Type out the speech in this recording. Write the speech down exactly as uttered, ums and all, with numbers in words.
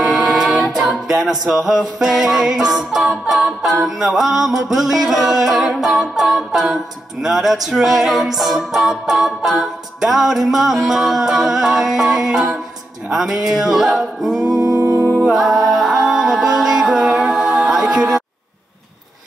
Then I saw her face. Now I'm a believer, not a trace doubt in my mind. I'm in love. Ooh, I'm a believer. I couldn't.